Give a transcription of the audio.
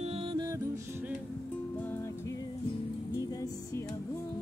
На душе бакен, не гаси огонь.